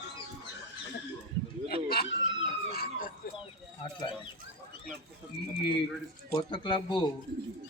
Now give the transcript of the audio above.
అట్లా ఈ కొత్త క్లబ్బు.